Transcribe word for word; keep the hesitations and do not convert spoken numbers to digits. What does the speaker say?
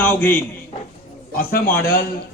नाव घेईल असं मॉडेल.